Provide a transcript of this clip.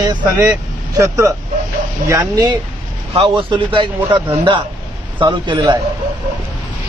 हे सगळे क्षेत्र यांनी हा वसुलीचा एक मोठा धंदा चालू केलेला आहे.